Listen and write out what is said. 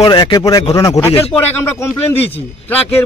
একের পর এক ঘটনা ঘটে যাচ্ছে। একের পর এক আমরা কমপ্লেন দিয়েছি ট্রাকের।